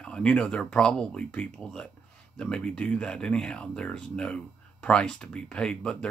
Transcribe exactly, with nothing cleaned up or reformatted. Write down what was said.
And, you know, there are probably people that, that maybe do that anyhow. There's no price to be paid, but there